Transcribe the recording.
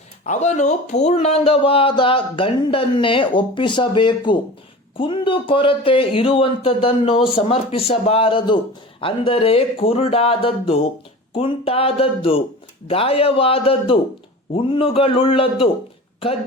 ಅವನು ಪೂರ್ಣಾಂಗವಾದ ಗಂಡನ್ನೇ ಒಪ್ಪಿಸಬೇಕು. ಕುಂದು ಕೊರತೆ ಇರುವಂಥದ್ದನ್ನು ಸಮರ್ಪಿಸಬಾರದು. ಅಂದರೆ ಕುರುಡಾದದ್ದು, ಕುಂಟಾದದ್ದು, ಗಾಯವಾದದ್ದು, ಹುಣ್ಣುಗಳುಳ್ಳದ್ದು.